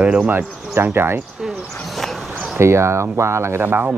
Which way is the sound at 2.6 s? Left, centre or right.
Right.